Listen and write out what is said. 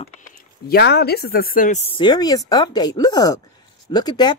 Y'all, this is a serious update. Look at that.